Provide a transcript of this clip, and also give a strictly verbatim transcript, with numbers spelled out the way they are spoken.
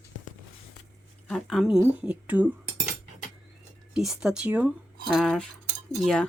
আর আমি একটু পিস্তাচিও আর ইয়া।